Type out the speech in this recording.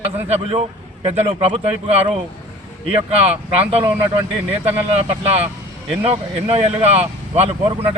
శాసనసభ్యులు పెద్దలు ప్రభుత్వ వైపు గారు ఈ యొక్క ప్రాంతంలో ఉన్నటువంటి నేతన్నల పట్ల ఎన్నో ఎన్నో ఏళ్ళుగా వాళ్ళు కోరుకున్నటువంటి.